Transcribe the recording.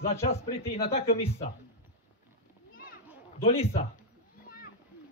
За час прийти і на таке місце. До ліса.